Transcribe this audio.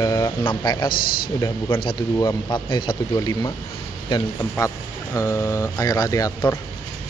6 PS, udah bukan 124, 125, dan tempat air radiator.